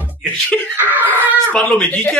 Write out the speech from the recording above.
Spadlo mi dítě.